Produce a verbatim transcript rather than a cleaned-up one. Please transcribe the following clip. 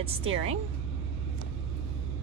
Steering.